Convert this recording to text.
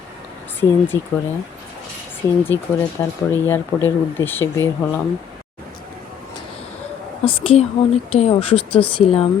CNG করে তারপরে এয়ারপোর্টের উদ্দেশ্যে বের হলাম। আজকে অনেকটাই অসুস্থ ছিলাম।